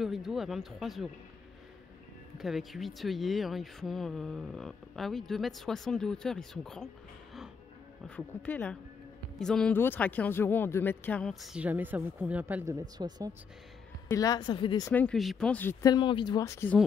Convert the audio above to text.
Le rideau à 23 euros. Donc avec 8 œillets, hein, ils font ah oui, 2,60 m de hauteur, ils sont grands. Il faut couper là. Ils en ont d'autres à 15 euros en 2,40 m si jamais ça vous convient pas le 2,60 m. Et là, ça fait des semaines que j'y pense. J'ai tellement envie de voir ce qu'ils ont.